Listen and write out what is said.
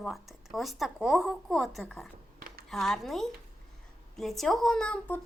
Ось такого котика. Гарний. Для цього нам потрібно.